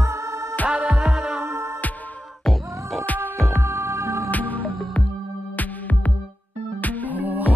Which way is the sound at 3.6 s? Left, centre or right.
Right.